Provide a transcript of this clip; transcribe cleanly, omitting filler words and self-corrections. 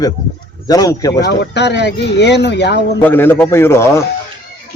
ಬೇಕು, ಜನ ಮುಖ್ಯ ಫಸ್ಟ್. ಒಟ್ಟಾರೆಯಾಗಿ ಏನು ಯಾವ ಒಂದು ಇವಾಗ ನೆನಪಪ್ಪ ಇವರು.